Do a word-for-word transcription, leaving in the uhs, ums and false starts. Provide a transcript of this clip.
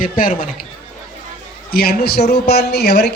చెప్పారు మనకి. ఈ అన్ని స్వరూపాల్ని ఎవరికి.